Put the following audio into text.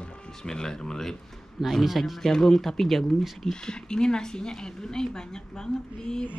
Bismillahirrahmanirrahim. Nah, ini saji jagung, tapi jagungnya sedikit. Ini nasinya Edun banyak banget, Bi.